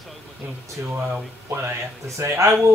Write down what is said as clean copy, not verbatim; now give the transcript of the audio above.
to what I have to say. I will.